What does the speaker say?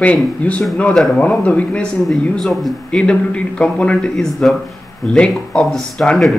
Pain, you should know that one of the weakness in the use of the AWT component is the lack of the standard.